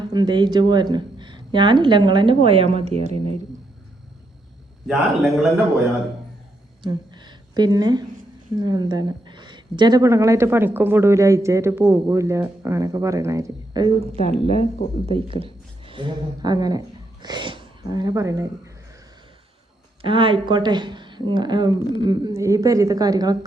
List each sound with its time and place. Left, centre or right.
0.1 s a woman's voice: centre
4.9 s a man's voice: centre
6.8 s a sound: centre
8.5 s a woman's voice: centre
14.8 s speech: left
15.1 s a woman's voice: centre
20.0 s a woman's voice: centre